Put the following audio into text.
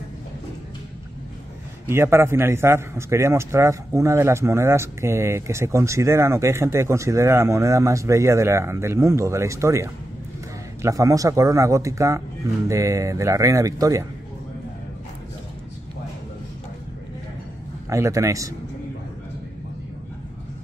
Y ya para finalizar, os quería mostrar una de las monedas que se consideran, o que hay gente que considera la moneda más bella del mundo, de la historia. La famosa corona gótica de la reina Victoria. Ahí la tenéis.